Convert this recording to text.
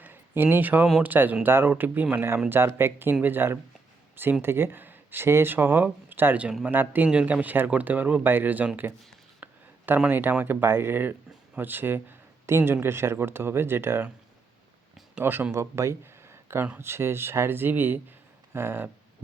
ইনি সহ মোট চারজন, যার ওটিপি মানে আমি যার প্যাক কিনবে যার সিম থেকে, সে সহ চারজন, মানে আর তিনজনকে আমি শেয়ার করতে পারবো বাইরের জনকে। তার মানে এটা আমাকে বাইরের হচ্ছে তিনজনকে শেয়ার করতে হবে, যেটা অসম্ভব ভাই। কারণ হচ্ছে 60 জিবি।